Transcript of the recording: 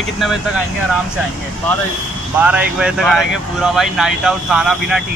कितने बजे तक आएंगे? आराम से आएंगे, 12-1 बजे तक आएंगे पूरा भाई। नाइट आउट, खाना पीना।